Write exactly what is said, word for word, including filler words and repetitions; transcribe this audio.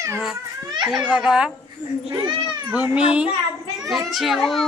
हा, ही बघा भूमी, ही चिऊ.